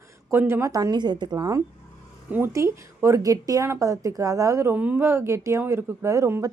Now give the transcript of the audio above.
கொஞ்சமாக தண்ணி சேர்த்துக்கலாம். ஊற்றி ஒரு கெட்டியான பதத்துக்கு, அதாவது ரொம்ப கெட்டியாகவும் இருக்கக்கூடாது, ரொம்ப.